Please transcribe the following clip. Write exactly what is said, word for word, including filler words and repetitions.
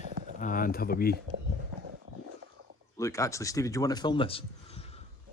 And have a wee look. Actually, Stevie, do you want to film this?